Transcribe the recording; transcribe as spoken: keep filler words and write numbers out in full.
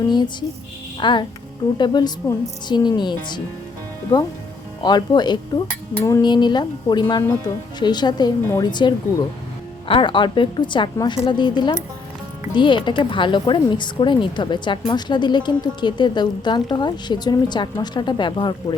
নিয়েছি আর two table spoon চিনি নিয়েছি এবং অল্প একটু নুন নিয়ে নিলাম পরিমাণ মতো, সেই সাথে মরিচের গুঁড়ো আর অল্প একটু চাট মশলা দিয়ে দিলাম। দিয়ে এটাকে ভালো করে মিক্স করে নিতে হবে। চাট মশলা দিলে কিন্তু খেতে দুর্দান্ত হয়, সেজন্য আমি চাট মশলাটা ব্যবহার করি।